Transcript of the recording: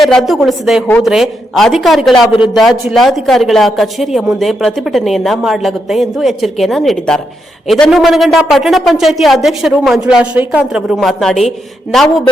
ರದ್ದುಗೊಳಿಸದೆ ಹೋದರೆ ಅಧಿಕಾರಿಗಳ ವಿರುದ್ಧ ಜಿಲ್ಲಾಧಿಕಾರಿಗಳ ಕಚೇರಿಯ ಮುಂದೆ ಪ್ರತಿಭಟನೆಯನ್ನ ಮಾಡಲಾಗುತ್ತೆ ಎಂದು ಎಚ್ಚರಿಕೆಯನ್ನ ನೀಡಿದ್ದಾರೆ. ಇದನ್ನು ಮನಗಂಡ ಪಟ್ಟಣ ಪಂಚಾಯಿತಿ ಅಧ್ಯಕ್ಷರು ಮಂಜುಳಾ ಶ್ರೀಕಾಂತ್ ರವರು ಮಾತನಾಡಿ, ನಾವು.